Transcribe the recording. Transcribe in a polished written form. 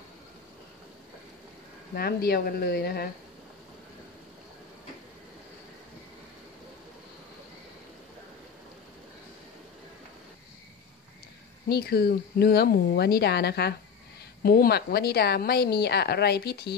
น้ำเดียวกันเลยนะคะ นี่คือเนื้อหมูวนิดานะคะ หมูหมักวนิดาไม่มีอะไรพิถี